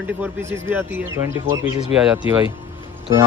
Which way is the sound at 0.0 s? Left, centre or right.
Centre.